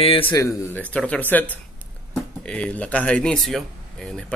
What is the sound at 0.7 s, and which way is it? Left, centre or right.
Speech, centre.